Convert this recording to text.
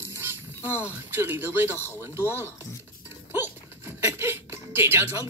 啊，这里的味道好闻多了。哦，嘿嘿，这张床。